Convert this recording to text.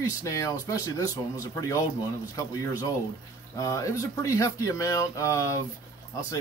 Snail, especially this one, was a pretty old one. It was a couple years old. It was a pretty hefty amount of, I'll say,